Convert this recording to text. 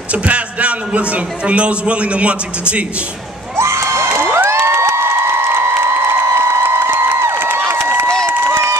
To pass down the wisdom from those willing and wanting to teach.